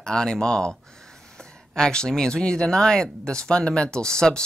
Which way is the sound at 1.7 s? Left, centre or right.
Centre.